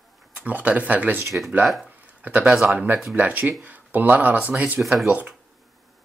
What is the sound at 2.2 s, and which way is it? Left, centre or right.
Speech, right.